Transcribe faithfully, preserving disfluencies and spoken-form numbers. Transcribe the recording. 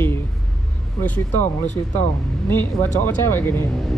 Louis Vuitton, Louis Vuitton. Ini buat cowok apa cewek gini?